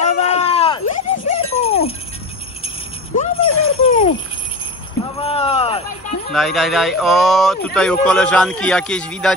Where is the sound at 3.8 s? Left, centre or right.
Centre.